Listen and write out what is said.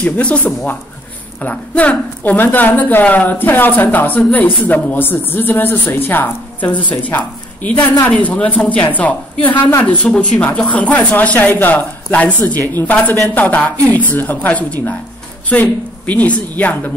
我们在说什么啊？好啦，那我们的那个跳跃传导是类似的模式，只是这边是髓鞘，这边是髓鞘。一旦钠离子从这边冲进来之后，因为它钠离子出不去嘛，就很快冲到下一个蓝氏结，引发这边到达阈值，很快速进来，所以比你是一样的。